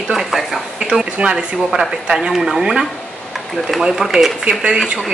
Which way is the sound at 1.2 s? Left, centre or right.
Right.